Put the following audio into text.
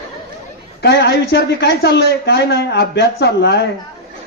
काय आई विचारते, काय चाललंय? काय नाही, अभ्यास चाललाय.